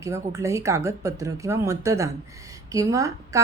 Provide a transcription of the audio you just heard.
किंवा कुठलंही कागदपत्र किंवा मतदान किंवा.